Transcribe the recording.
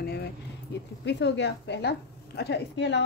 बने हुए। ये थ्री पीस हो गया पहला। अच्छा, इसके अलावा।